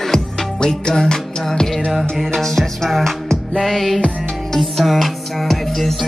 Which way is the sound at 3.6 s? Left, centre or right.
Centre.